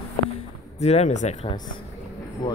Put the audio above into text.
Dude, I miss that class. What?